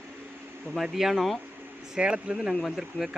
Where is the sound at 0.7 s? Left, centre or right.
Centre.